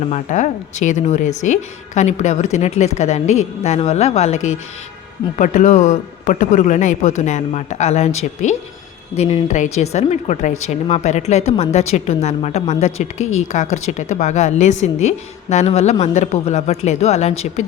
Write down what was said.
అనమాట, చేదు నూరేసి. కానీ ఇప్పుడు ఎవరు తినట్లేదు కదండి, దానివల్ల వాళ్ళకి పొట్టలో పొట్ట పురుగులనే అయిపోతున్నాయి అన్నమాట. అలా అని చెప్పి దీన్ని నేను ట్రై చేశాను, మీరు కూడా ట్రై చేయండి. మా పెరట్లో అయితే మందార చెట్టు ఉందన్నమాట. మందార చెట్టుకి ఈ కాకర చెట్టు అయితే బాగా అల్లేసింది, దానివల్ల మందార పువ్వులు అవ్వట్లేదు. అలా అని చెప్పి.